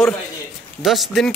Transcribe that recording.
और 10 दिन।